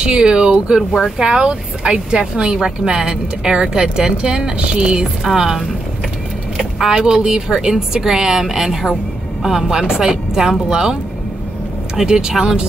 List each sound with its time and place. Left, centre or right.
0.0 s speech: right
5.2 s a woman's voice: centre
6.8 s a woman's voice: centre